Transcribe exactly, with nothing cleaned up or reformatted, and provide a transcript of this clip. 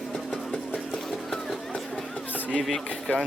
Civic.